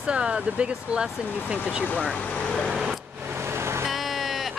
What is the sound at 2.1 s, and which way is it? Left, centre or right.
Speech, left.